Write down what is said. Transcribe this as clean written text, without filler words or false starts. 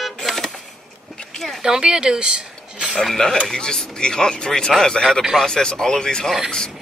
No. Don't be a douche. I'm not. He honked 3 times. I had to process all of these honks.